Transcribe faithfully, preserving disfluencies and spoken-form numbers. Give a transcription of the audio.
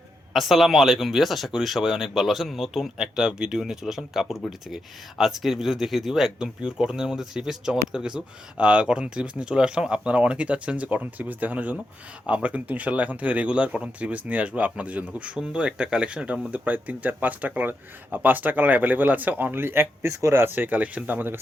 আসসালামু আলাইকুম ভিউয়ার্স, আশা করি সবাই অনেক ভালো আছেন। নতুন একটা ভিডিও নিয়ে চলে আসলাম কাপড় বিডি থেকে। আজকের ভিডিও দেখিয়ে দিব একদম পিওর কটনের মধ্যে থ্রি পিস, চমৎকার কিছু cotton three piece নিয়ে চলে আসলাম। আপনারা অনেকেই চাচ্ছেন যে cotton three piece দেখানোর জন্য, আমরা কিন্তু ইনশাল্লাহ এখন থেকে regular cotton three piece নিয়ে আসবো আপনাদের জন্য। খুব সুন্দর একটা কালেকশন, এটার মধ্যে প্রায় তিন চার পাঁচটা কালার পাঁচটা কালার অ্যাভেলেবেল আছে। অনলি এক পিস করে আছে এই কালেকশনটা আমাদের কাছে।